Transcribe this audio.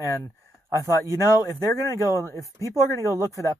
And I thought, you know, if people are going to go look for that